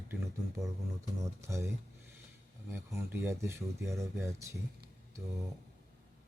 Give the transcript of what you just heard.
একটি নতুন পর্ব, নতুন অধ্যায়ে। আমি এখন রিয়াদে, সৌদি আরবে আছি। তো।